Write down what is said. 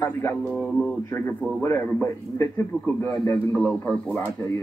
Probably got a little trigger pull, whatever. But the typical gun doesn't glow purple, I'll tell you.